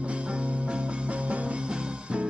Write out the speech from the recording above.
(no speech)